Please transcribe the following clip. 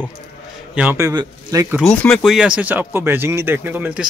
यहाँ पे like roof में कोई ऐसे आपको बैजिंग नहीं देखने को मिलती।